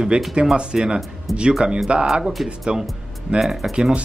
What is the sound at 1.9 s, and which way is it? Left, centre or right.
Speech, right.